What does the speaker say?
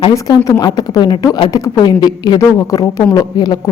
అయస్కాంతం అతకపోయినట్టు అతికిపోయింది ఏదో ఒక రూపంలో వీళ్ళ.